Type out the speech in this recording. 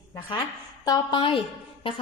นะคะ ต่อไปนะคะ